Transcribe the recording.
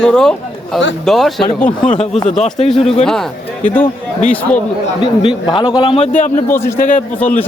15, 10। মানে 15, বুঝতে 10 থেকে শুরু করি, হ্যাঁ। কিন্তু 20 ভালো কলার মধ্যে আপনি 25 থেকে 40।